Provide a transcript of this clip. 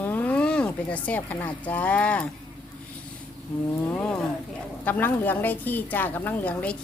เป็นตาแซ่บขนาดจ้า กำลังเหลืองได้ที่จ้า กำลังเหลืองได้